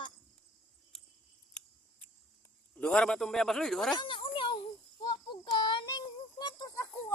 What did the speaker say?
Duha ra ba itong bayabas, Loy? Duha ra. Ana unya wa pug kaning ngatos ako.